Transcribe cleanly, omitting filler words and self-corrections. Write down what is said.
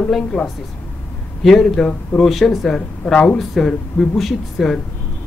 Online classes. Here the Roshan sir, Rahul sir, Vibhushit sir.